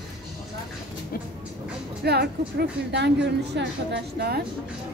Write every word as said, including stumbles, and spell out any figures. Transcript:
Ve arka profilden görünüş arkadaşlar.